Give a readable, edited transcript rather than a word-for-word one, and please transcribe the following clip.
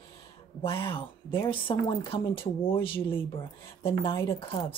Wow, there's someone coming towards you, Libra. The Knight of Cups.